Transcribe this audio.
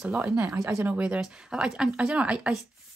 A lot, isn't it? I don't know where there is. I don't know. I